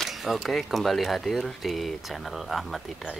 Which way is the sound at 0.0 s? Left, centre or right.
Centre.